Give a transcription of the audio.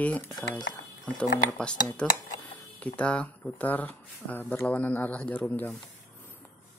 Untuk melepasnya itu kita putar berlawanan arah jarum jam.